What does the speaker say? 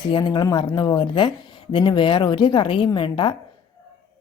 ചെയ്യാൻ നിങ്ങൾ മറന്നു പോകരുത്. ഇതിന് വേറെ ഒരു കറിയും വേണ്ട.